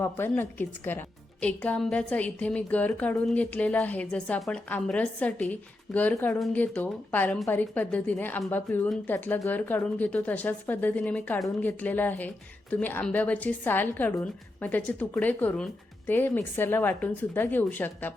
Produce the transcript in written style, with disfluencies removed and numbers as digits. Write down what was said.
वापर नक्कीच करा. एका आंब्याचा इथे मी गर काढून घेतलेला आहे. जसं आपण आमरससाठी गर काढून घेतो, पारंपरिक पद्धतीने आंबा पिळून त्यातला गर काढून घेतो, तशाच पद्धतीने मी काढून घेतलेला आहे. तुम्ही आंब्यावरची साल काढून मग त्याचे तुकडे करून ते मिक्सरला वाटून सुद्धा घेऊ शकता.